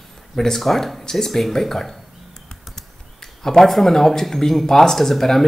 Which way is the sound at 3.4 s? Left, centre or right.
Centre.